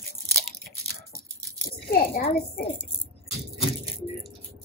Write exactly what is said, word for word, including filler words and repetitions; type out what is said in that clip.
Said I was sick.